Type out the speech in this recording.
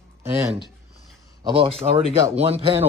And I've already got one panel.